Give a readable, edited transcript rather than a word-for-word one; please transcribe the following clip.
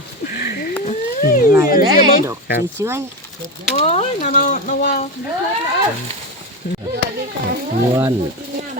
อะไรดอกสวย โอ้ยนาวานาวาว อ้วน